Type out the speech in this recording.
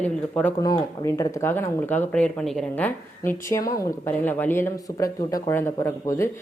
Delivery பிறக்கணும் அப்படின்றதுக்காக நான் உங்களுக்காக ப்ரேயர் பண்ணிக்கிறேங்க. நிச்சயமாக உங்களுக்கு பாருங்களேன், வலியெல்லாம் சூப்பராக க்யூட்டாக குழந்தை பிறக்க போகுது.